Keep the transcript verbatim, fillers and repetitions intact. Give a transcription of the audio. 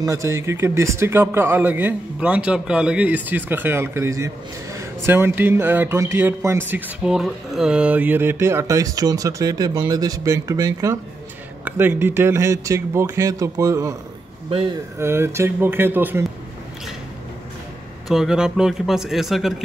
करना चाहिए, क्योंकि डिस्ट्रिक्ट आपका अलग है, ब्रांच आपका अलग है, इस चीज़ का ख्याल कर लीजिए। Seventeen twenty eight point six four ये रेट है, अट्ठाईस चौंसठ रेट है बांग्लादेश bank to bank का। करेक्ट डिटेल है, चेक बुक है तो भाई चेक बुक है तो उसमें, तो अगर आप लोगों के पास ऐसा करके।